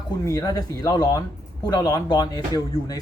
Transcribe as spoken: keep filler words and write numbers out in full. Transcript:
คุณมีราชสีห์เร่าร้อน ผู้เร่าร้อนบรอนเอเซลอยู่ใน